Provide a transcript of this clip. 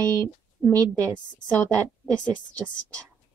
made this so that this is just